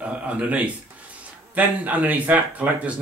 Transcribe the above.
underneath. Then underneath that, collector's